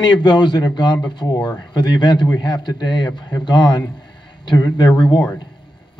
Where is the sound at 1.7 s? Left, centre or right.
Left.